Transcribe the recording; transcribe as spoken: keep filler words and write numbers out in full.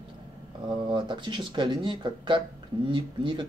Э, тактическая линейка как ни, никак.